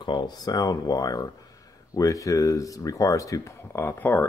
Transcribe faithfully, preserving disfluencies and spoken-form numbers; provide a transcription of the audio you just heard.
Called SoundWire, which is requires two uh, parts.